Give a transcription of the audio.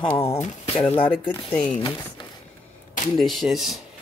Haul. Got a lot of good things. Delicious.